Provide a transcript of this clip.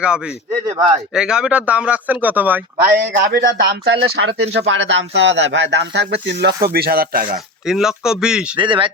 গাভী। জি জি ভাই। এই গাভীটার দাম রাখছেন কত ভাই? ভাই এই গাভীটার দাম চাইলে 350 পারে দাম চাওয়া যায় ভাই, দাম থাকবে 3,20,000 টাকা। 3,20,000। জি জি ভাই।